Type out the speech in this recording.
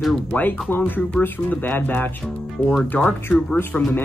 White clone troopers from the Bad Batch or dark troopers from the